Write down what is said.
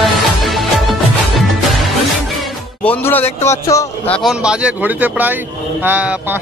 বন্ধুরা দেখতে পাচ্ছ এখন বাজে ঘড়িতে প্রায় 5।